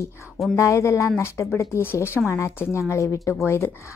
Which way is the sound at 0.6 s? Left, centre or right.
Left.